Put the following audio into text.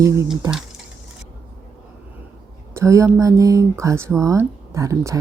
이유입니다. 저희 엄마는 과수원 나름 잘